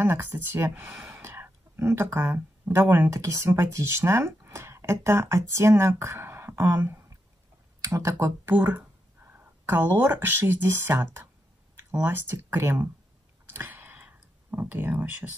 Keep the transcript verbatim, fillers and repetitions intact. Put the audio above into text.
Она, кстати, ну, такая довольно-таки симпатичная. Это оттенок а, вот такой Pure Color шестьдесят. Ластик крем. Вот я его сейчас.